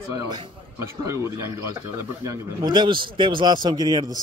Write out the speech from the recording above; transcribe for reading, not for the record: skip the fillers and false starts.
I struggle with the young guys, they're a bit younger than me. Well, that was last time getting out of the.